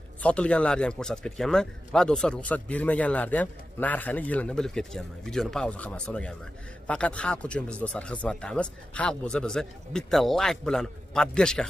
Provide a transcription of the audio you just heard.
Sotilganlarni ham ko'rsatib ketganman va do'stlar, ruxsat bermaganlarni ham narxini, yilini bilib ketganman. Videoni pauza qilmasdan olganman. Faqat xalq uchun biz, do'stlar, xizmatdamiz. Xalq bo'lsa bizni bitta like bilan поддержка.